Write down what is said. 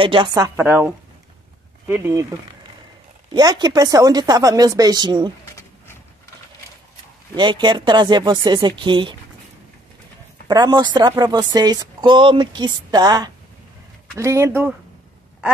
De açafrão. Que lindo. E aqui, pessoal, onde tava meus beijinhos. E aí quero trazer vocês aqui para mostrar para vocês como que está lindo.